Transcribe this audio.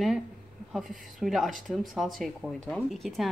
Hafif suyla açtığım salçayı koydum. 2 tane.